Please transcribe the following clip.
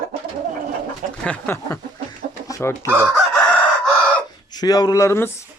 Çok güzel. Şu yavrularımız.